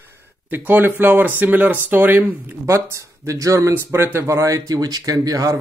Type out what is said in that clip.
The cauliflower, similar story, but the Germans bred a variety which can be harvested.